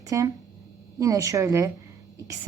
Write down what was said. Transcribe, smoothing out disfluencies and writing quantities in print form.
Yine şöyle ikisini.